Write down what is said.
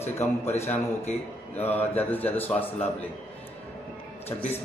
से कम परेशान होके ज़्यादा से ज़्यादा स्वास्थ्य लाभ ले। 26।